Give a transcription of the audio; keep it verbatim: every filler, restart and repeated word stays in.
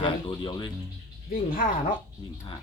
ตัวเดียวเลย วิ่งห้าเนาะ วิ่งห้า